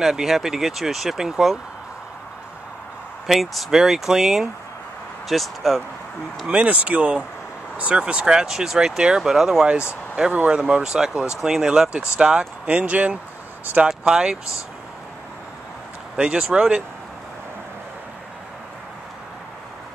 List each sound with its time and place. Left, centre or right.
0.0 s speech: centre
3.3 s speech: centre
6.4 s speech: right
13.8 s speech: centre
16.2 s speech: centre